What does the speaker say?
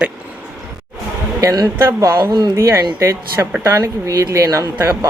ఎంత బాగుంది అంటే చెప్పటానికి వీలు లేనంతగా.